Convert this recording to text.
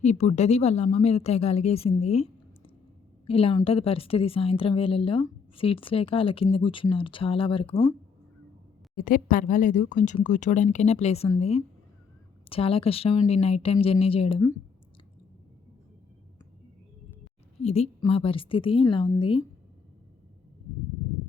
ఈ బుడ్డది వాళ్ళ అమ్మ మీద తెగ అలిగేసింది. ఇలా ఉంటుంది పరిస్థితి సాయంత్రం వేళల్లో. సీట్స్ లేక అలా కింద కూర్చున్నారు చాలా వరకు. అయితే పర్వాలేదు, కొంచెం కూర్చోవడానికైనా ప్లేస్ ఉంది. చాలా కష్టం అండి night time journey చేయడం. ఇది మా పరిస్థితి ఇలా ఉంది.